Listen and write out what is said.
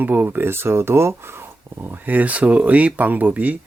방법에서도 해서의 방법이.